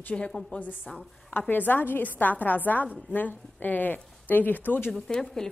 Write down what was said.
De recomposição. Apesar de estar atrasado, né, em virtude do tempo que ele